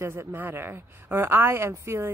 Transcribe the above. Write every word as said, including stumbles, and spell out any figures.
Doesn't matter. Or I am feeling